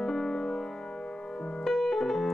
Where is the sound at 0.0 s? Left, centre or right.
Centre.